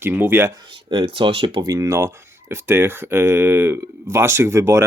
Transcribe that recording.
Mówię, co się powinno w tych waszych wyborach.